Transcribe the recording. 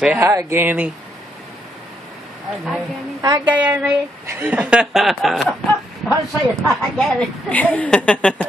Say hi, Ganny. Hi, Ganny. Hi, Ganny. I say hi, Ganny.